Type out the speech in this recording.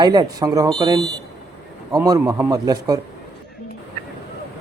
Highlight সংগ্রহ করেন অমর মোহাম্মদ লস্কর।